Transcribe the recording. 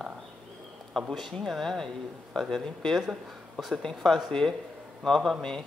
a buchinha, né, e fazer a limpeza, você tem que fazer novamente.